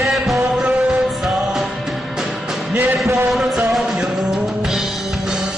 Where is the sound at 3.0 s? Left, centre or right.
Right.